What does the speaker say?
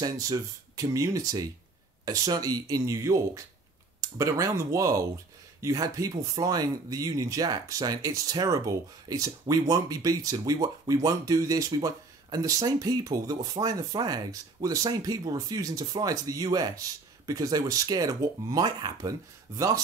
Sense of community, certainly in New York, but around the world, you had people flying the Union Jack saying, it's terrible, we won't be beaten, we won't do this, we won't. And the same people that were flying the flags were the same people refusing to fly to the US because they were scared of what might happen, thus